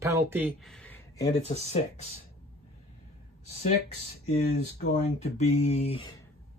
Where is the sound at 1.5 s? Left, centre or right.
Left.